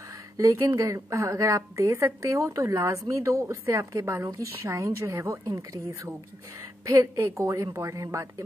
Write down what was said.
लेकिन अगर आप दे सकते हो तो लाजमी दो, उससे आपके बालों की शाइन जो है वो इंक्रीज़ होगी। फिर एक और इम्पॉर्टेंट बात,